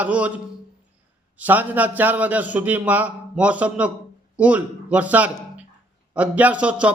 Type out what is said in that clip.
રોજ સાંજના 4 વાગ્યા સુધીમાં મોસમનો કુલ વરસાદ 1154.